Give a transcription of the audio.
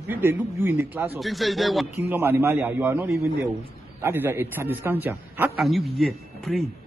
If they look you in the class of Kingdom Animalia, you are not even there. That is a Tradescantia. How can you be there praying?